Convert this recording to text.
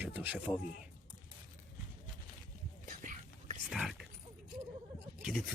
To szefowi. Dobra. Stark. Kiedy